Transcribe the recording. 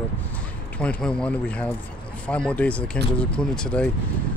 2021. We have 5 more days of the candles, including today.